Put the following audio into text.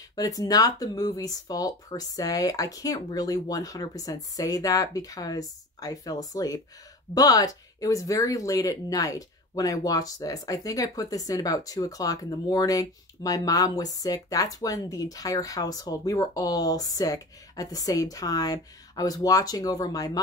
But it's not the movie's fault per se. I can't really 100% say that because I fell asleep. But it was very late at night when I watched this. I think I put this in about 2 o'clock in the morning. My mom was sick. That's when the entire household, we were all sick at the same time. I was watching over my